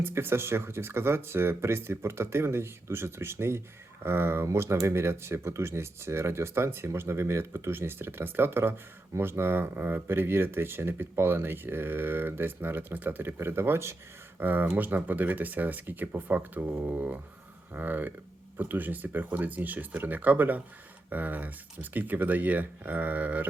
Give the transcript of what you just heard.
Принципі, все, що я хотів сказати. Пристрій портативний, дуже зручний. Можна виміряти потужність радіостанції, можна виміряти потужність ретранслятора, можна перевірити, чи не підпалений десь на ретрансляторі передавач. Можна подивитися, скільки по факту потужності приходить з іншої сторони кабеля, скільки видає.